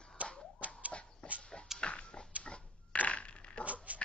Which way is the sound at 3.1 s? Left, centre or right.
Left.